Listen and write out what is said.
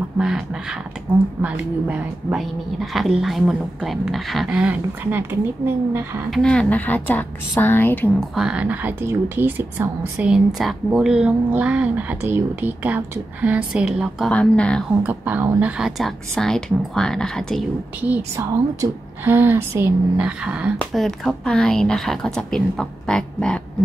มากๆนะคะ แต่ก็มารีวิวใบนี้นะคะ เป็นลาย monogram นะคะดูขนาดกันนิดนึงนะคะ ขนาดนะคะจากซ้ายถึงขวานะคะ จะอยู่ที่ 12 เซนจากบนลงล่างนะคะ จะอยู่ที่ 9.5 เซนแล้วก็ความหนาของกระเป๋านะคะ จากซ้ายถึงขวานะคะ จะอยู่ที่ 2.5 เซนนะคะ เปิดเข้าไปนะคะ ก็จะเป็นปอกแป๊กแบบ